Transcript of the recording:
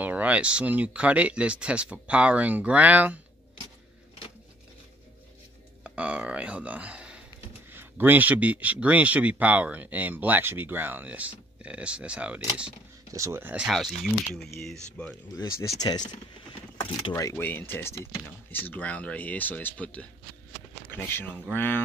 All right, so when you cut it, let's test for power and ground. All right, hold on. Green should be power and black should be ground. That's how it is. That's how it usually is. But let's test, do it the right way and test it. You know, this is ground right here, so let's put the connection on ground.